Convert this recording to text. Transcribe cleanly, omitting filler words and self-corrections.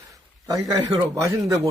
자기가 이거 맛있는데.